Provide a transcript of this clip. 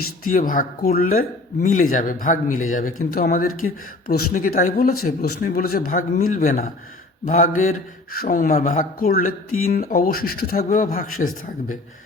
দিয়ে ভাগ করলে মিলে যাবে, ভাগ মিলে যাবে। কিন্তু আমাদেরকে প্রশ্নে কি তাই বলেছে? প্রশ্নে বলেছে ভাগ মিলবে না, ভাগের ভাগ করলে 3 অবশিষ্ট থাকবে বা ভাগশেষ থাকবে।